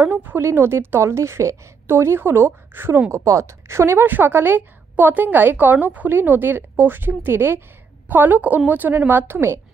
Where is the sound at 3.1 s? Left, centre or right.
Right.